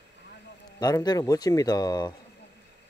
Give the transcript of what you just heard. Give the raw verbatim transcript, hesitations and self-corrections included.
나름대로 멋집니다.